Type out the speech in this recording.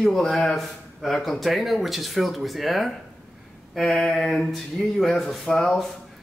You will have a container which is filled with air, and here you have a valve.